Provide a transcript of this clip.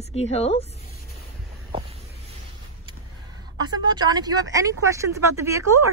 Hills. Awesome. Well, John, if you have any questions about the vehicle or